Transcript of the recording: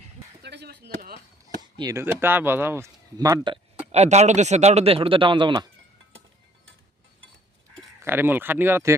এটা তো টা বাজা মাঠ দাঁড়ো দেশে দাঁড়ো দে, হড়ে টাউন যাবো না। কারিমুল খাটনি করার থেকে।